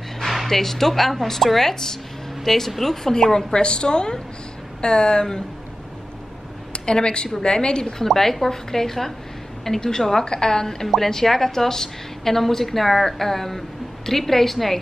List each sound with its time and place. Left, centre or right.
0.5 s a woman's voice: centre
3.5 s a woman's voice: left
6.7 s a woman's voice: left
8.0 s a woman's voice: centre